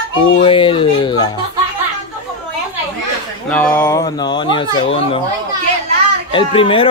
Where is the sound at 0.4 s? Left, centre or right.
Centre.